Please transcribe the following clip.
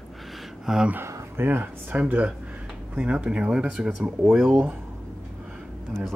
But yeah, it's time to clean up in here. Look at this, we got some oil, and there's